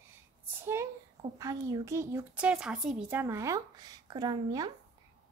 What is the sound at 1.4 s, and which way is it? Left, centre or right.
Speech, centre.